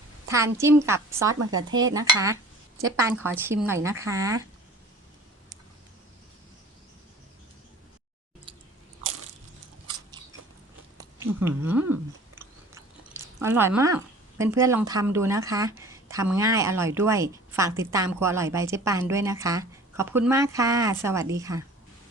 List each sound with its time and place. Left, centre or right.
0.3 s speech: centre
1.4 s speech: right
1.8 s speech: centre
11.2 s speech: centre